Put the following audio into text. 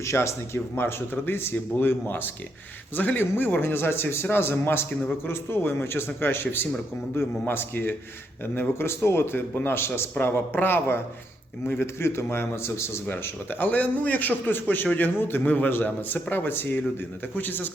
Учасників маршу традиції були маски. Взагалі, ми в організації "Всі разом" маски не використовуємо. Чесно кажучи, всім рекомендуємо маски не використовувати, бо наша справа права, і ми відкрито маємо це все звершувати. Але, ну, якщо хтось хоче одягнути, ми вважаємо, це право цієї людини. Так хочеться.